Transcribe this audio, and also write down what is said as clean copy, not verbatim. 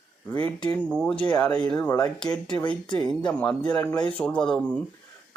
வீட்டின் பூஜை அறையில் விளக்கேற்றி வைத்து இந்த மந்திரங்களை சொல்வதும்.